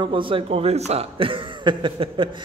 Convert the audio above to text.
Não consegue conversar.